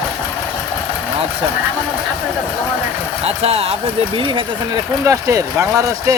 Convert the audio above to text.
আচ্ছা। আচ্ছা, আপনি যে বিড়ি খাইতেছেন এটা কোন রাষ্ট্রের? বাংলা রাষ্ট্রের?